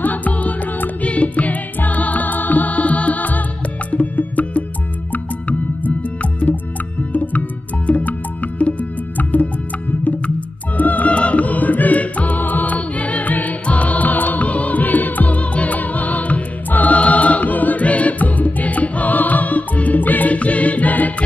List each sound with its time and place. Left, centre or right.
0.0 s music: left
10.8 s music: left
12.4 s music: left
20.3 s music: left